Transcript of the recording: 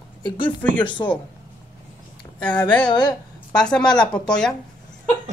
It's good for your soul. A ver, pásame la potoya.